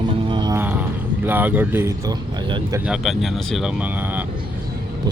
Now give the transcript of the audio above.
Mga vlogger dito. Ayan, kanya-kanya na silang mga.